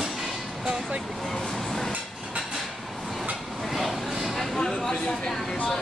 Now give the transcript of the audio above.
That was like. Are you videotaping yourself?